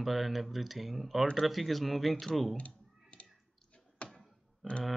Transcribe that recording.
And everything, all traffic is moving through.